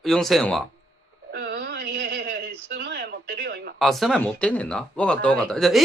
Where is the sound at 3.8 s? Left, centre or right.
Centre.